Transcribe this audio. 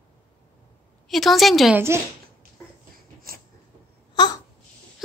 이 동생 줘야지. 어?